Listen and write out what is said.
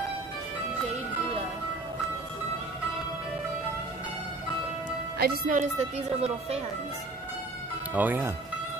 Jade Buddha. I just noticed that these are little fans. Oh, yeah.